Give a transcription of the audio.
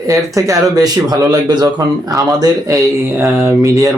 এর থেকে আরো বেশি ভালো লাগবে যখন আমাদের এই মিডিয়ার।